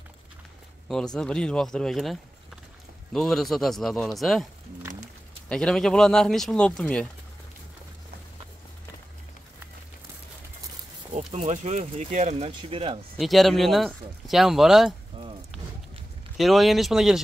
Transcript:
Xohlasa bir yil vaqt turib akalar. Dollarda sotasizlar, xohlasa. Akram aka, bular narxi nechi puldan оптом ga? Оптом ga shu 2,5dan tushib beramiz. 2,5 milliondan kam bor a? Ha. Terib olgan nechi puldan kelishi?